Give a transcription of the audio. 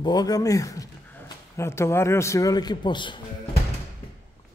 Boga mi, natovario si veliki posao.